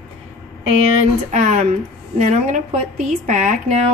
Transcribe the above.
And then I'm gonna put these back. Now,